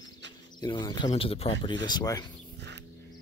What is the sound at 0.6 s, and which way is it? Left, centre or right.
Speech, centre.